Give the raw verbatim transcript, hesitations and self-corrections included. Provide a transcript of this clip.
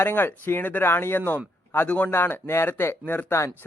താരങ്ങൾ ക്ഷീണിതരാണ് എന്നും അതുകൊണ്ടാണ് നേരത്തെ നിർത്താൻ.